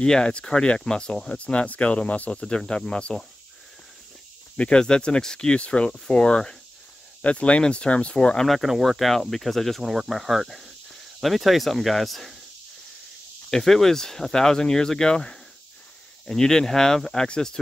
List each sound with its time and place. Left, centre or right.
0.0 s speech: centre
4.6 s speech: centre
8.5 s speech: centre
13.5 s speech: centre